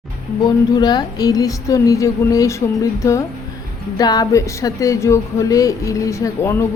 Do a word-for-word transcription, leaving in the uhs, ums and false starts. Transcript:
বন্ধুরা, ইলিশ তো নিজ গুণেই সমৃদ্ধ। ডাবের সাথে যোগ হলে ইলিশ এক।